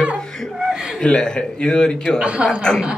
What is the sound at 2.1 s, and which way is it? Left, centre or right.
Speech, centre.